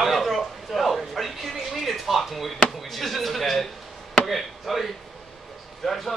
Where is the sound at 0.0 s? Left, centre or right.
Centre.